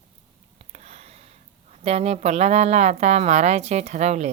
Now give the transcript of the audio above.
त्याने प्रल्हादाला आता मारायचे ठरवले.